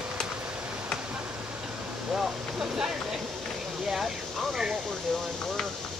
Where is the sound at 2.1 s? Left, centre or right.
Right.